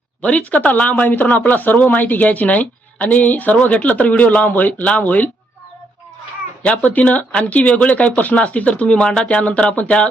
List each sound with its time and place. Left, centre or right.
0.2 s speech: left
6.7 s speech: left